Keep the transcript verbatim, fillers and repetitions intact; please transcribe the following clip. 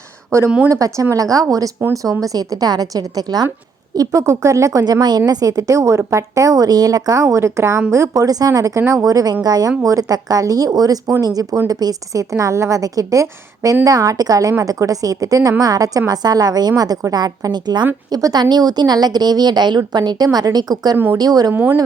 ஒரு மூணு பச்சை மிளகா, ஒரு ஸ்பூன் சோம்பு சேர்த்துட்டு அரைச்சி எடுத்துக்கலாம். இப்போ குக்கரில் கொஞ்சமாக எண்ணெய் சேர்த்துட்டு ஒரு பட்டை, ஒரு ஏலக்காய், ஒரு கிராம்பு, பொடுசாக நறுக்குன்னா ஒரு வெங்காயம், ஒரு தக்காளி, ஒரு ஸ்பூன் இஞ்சி பூண்டு பேஸ்ட் சேர்த்து நல்லா வதக்கிட்டு வெந்த ஆட்டுக்காலையும் அதை கூட சேர்த்துட்டு நம்ம அரைச்ச மசாலாவையும் அதை கூட ஆட் பண்ணிக்கலாம். இப்போ தண்ணி ஊற்றி நல்லா கிரேவியை டைலூட் பண்ணிவிட்டு மறுபடியும் குக்கர் மூடி ஒரு மூணு.